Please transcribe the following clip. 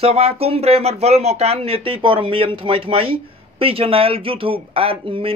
ស្វាគមន៍ប្រិយមិត្តវិលមកកាន់នាទីព័ត៌មានថ្មីថ្មីពី Channel YouTube Admin។